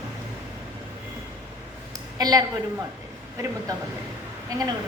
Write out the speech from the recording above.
എല്ലാവർക്കും ഒരു ഉമ്മ കൊടുത്തേ, ഒരു മുത്തം കൊടുത്തേ. എങ്ങനെ കൊടുക്കും?